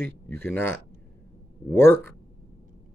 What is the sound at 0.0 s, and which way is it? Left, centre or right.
Speech, centre.